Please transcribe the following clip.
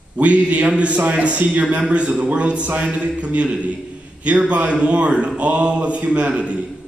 We, the undersigned senior members of the world scientific community, hereby warn all of humanity.